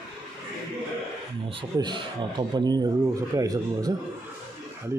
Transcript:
सबै कम्पनीहरू सबै आइसक्नु भएको छ। खालि।